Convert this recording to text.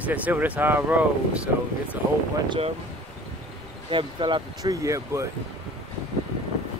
It's that simple, that's how I roll. So it's a whole bunch of them. They haven't fell out the tree yet, but.